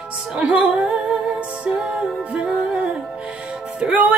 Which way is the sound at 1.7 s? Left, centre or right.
Centre.